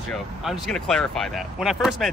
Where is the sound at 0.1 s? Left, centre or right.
Centre.